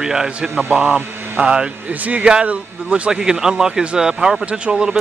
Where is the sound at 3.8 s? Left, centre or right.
Right.